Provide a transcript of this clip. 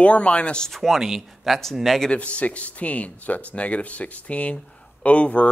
4 minus 20, that's negative 16. So that's negative 16 over